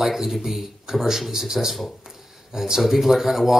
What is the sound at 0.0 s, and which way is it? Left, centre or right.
Speech, centre.